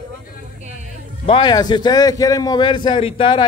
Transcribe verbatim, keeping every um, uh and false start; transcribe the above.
Vaya, si ustedes quieren moverse a gritar.